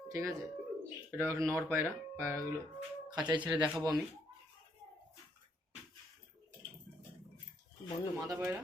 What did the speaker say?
ঠিক আছে। এটা একটা নর পায়রা, পায়রাগুলো খাঁচায় ছেড়ে দেখাবো আমি। বন্ধ মাদা পায়রা।